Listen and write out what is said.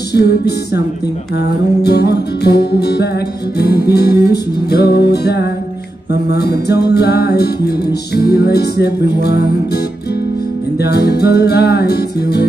Should be something I don't want to hold back. Maybe you should know that my mama don't like you and she likes everyone. And I never liked you.